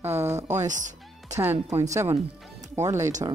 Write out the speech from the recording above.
OS 10.7 or later.